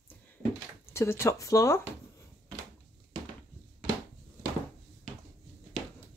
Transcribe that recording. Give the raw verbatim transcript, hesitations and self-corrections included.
To the top floor.